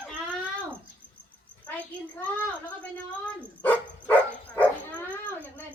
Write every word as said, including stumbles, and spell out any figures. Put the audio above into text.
เอา ไปกินข้าวแล้วก็ไปนอน ไม่เอาอยากเล่น